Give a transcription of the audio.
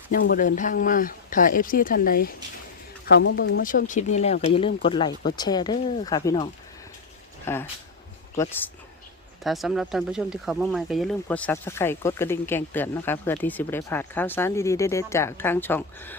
ยังบ่เดินทางมาถ้า FC ท่านใด เขามาเบิ่งมาชมคลิปนี้แล้วก็อย่าลืมกดไลค์กดแชร์เด้อค่ะ พี่น้อง ค่ะ กด ถ้าสำหรับท่านผู้ชมที่เขามาใหม่ก็อย่าลืมกด Subscribe กดกระดิ่งแจ้งเตือนนะคะ เพื่อที่สิบ่ได้พลาดข่าวสารดีๆเด็ดๆจากทางช่อง